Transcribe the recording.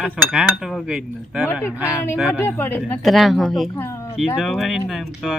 પાછો ઘાટ વગરનો તરામ આમ મોટી ખાણી મોઢે તરામ. પડે, નકર ત્રાહો હે. સીધો હોય ને એમ તો.